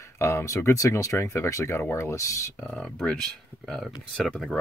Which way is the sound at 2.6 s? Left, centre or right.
Centre.